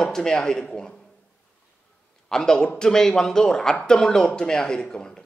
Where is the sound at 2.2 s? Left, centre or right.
Centre.